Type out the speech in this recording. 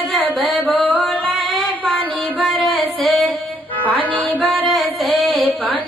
जब बोले पानी बरसे, पानी बरसे, पानी।